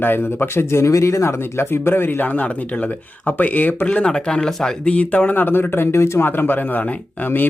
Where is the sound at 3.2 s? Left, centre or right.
Left.